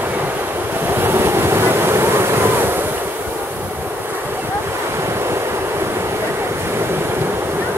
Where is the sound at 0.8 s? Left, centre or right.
Right.